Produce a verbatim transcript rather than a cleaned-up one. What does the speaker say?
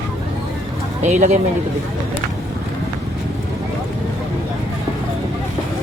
Eh, ilagay mo yun dito, be.